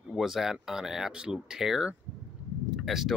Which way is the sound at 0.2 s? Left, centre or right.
Centre.